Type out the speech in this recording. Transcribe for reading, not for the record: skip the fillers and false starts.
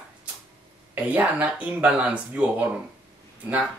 Ɛyɛ a na imbalance bi wɔ hɔnom na.